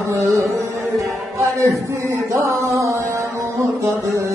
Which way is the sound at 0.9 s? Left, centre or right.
Right.